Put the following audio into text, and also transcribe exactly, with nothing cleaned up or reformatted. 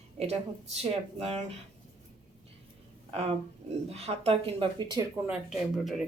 এটা হচ্ছে আপনার হাতা কিংবা পিঠের কোনো একটা এমব্রয়ডারি।